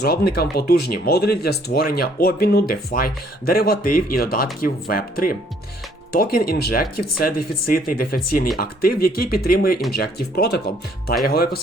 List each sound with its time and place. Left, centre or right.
0.0 s speech: left